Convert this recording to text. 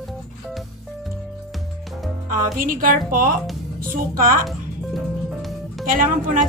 Vinegar po, suka. Kailangan po natin